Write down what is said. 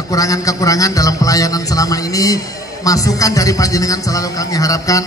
Kekurangan-kekurangan dalam pelayanan selama ini, masukan dari panjenengan selalu kami harapkan.